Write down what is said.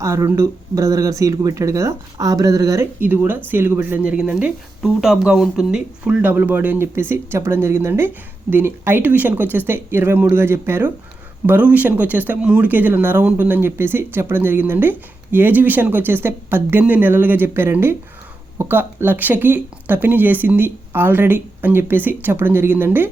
ఆ రెండు బ్రదర్ గారు సేల్కు పెట్టాడు కదా, ఆ బ్రదర్ గారే ఇది కూడా సేల్కు పెట్టడం జరిగిందండి. టూ టాప్గా ఉంటుంది, full double body అని చెప్పేసి చెప్పడం జరిగిందండి. దీని హైట్ విషయానికి వచ్చేస్తే 23గా చెప్పారు. బరువు విషయానికి వచ్చేస్తే 3 కేజీల నర ఉంటుందని చెప్పేసి చెప్పడం జరిగిందండి. ఏజ్ విషయానికి వచ్చేస్తే 18 నెలలుగా చెప్పారండి. 1 లక్షకి తపిని చేసింది ఆల్రెడీ అని చెప్పేసి చెప్పడం జరిగిందండి.